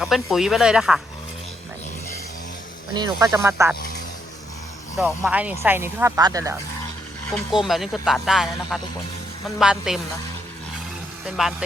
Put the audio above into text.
ก็เป็นปุ๋ยไปเลยนะคะ วันนี้หนูก็จะมาตัด ดอกไม้นี่ใส่นี่คือเขาตัดได้แล้ว กลมๆแบบนี้คือตัดได้แล้วนะคะ ทุกคนมันบานเต็มนะ เป็นบานเต็ม